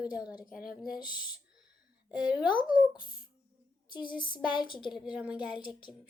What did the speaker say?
Videoları gelebilir. Roblox dizisi belki gelebilir ama gelecek gibi.